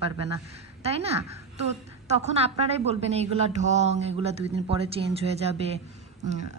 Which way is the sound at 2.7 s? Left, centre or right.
Centre.